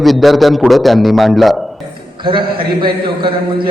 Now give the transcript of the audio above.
विद्यार्थ्यांपुढे त्यांनी मांडला. खरं हरिभाई देवकरण म्हणजे.